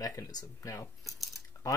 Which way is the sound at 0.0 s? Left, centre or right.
Left.